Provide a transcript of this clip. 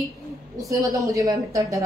उसने मतलब मुझे मैम इतना डरा।